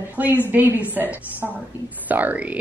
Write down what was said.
Please babysit. Sorry. Sorry.